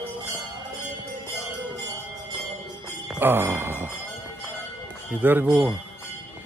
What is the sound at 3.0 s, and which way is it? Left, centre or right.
Speech, centre.